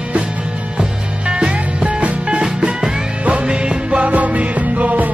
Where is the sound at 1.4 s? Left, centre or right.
Right.